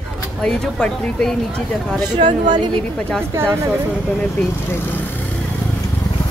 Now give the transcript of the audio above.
और ये जो पटरी पे ही नीचे दिखा रखे थे ये भी 50-50 100-100 रुपये में बेच रहे थे।